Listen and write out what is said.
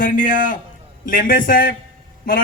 आदरणीय लेंबे साहेब. मला.